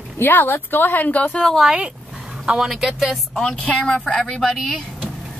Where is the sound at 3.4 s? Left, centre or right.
Centre.